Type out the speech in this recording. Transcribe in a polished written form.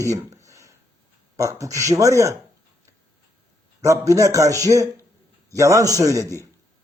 Bak bu kişi var ya, Rabbine karşı yalan söyledi.